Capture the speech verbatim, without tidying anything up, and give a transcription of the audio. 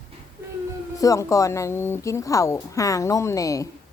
ช่วงก่อนนั้นกินข้าวห่างนมแน่